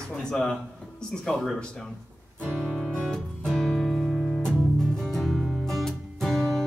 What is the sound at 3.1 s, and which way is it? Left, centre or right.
Music, centre.